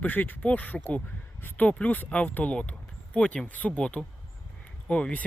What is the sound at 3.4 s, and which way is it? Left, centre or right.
Speech, left.